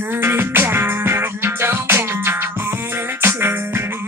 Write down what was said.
Coming down, don't give me no attitude.